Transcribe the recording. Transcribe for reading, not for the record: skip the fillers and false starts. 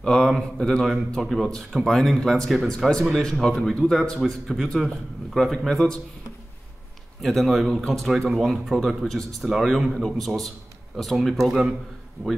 And then I'm talking about combining landscape and sky simulation. How can we do that with computer graphic methods? And then I will concentrate on one product, which is Stellarium, an open source astronomy program.